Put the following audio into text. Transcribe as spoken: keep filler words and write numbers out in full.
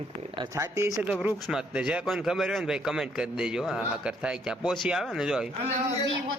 આ થાતી હશે તો વૃક્ષમાં જ તે. જે કોઈને ખબર હોય ને ભાઈ, કમેન્ટ કરી દેજો. આ હાકર થાય ક્યાં? પોસી આવે ને જો. બી.